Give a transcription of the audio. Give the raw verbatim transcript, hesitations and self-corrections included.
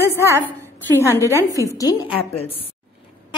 Have three hundred fifteen apples.